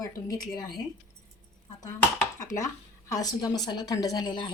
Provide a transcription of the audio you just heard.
वाटून घेतलेला आहे. आता आपला हा सुद्धा मसाला थंड झालेला आहे.